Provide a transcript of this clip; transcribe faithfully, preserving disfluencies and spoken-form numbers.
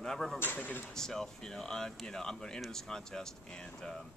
And I remember thinking to myself, you know, I, you know, I'm gonna enter this contest, and um,